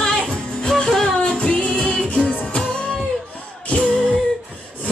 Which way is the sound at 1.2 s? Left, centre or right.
Left.